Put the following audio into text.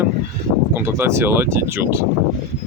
В комплектації Latitude.